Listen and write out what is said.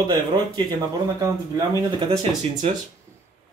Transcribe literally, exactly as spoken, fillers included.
ευρώ και για να μπορώ να κάνω τη δουλειά μου είναι δεκατέσσερις ίντσες.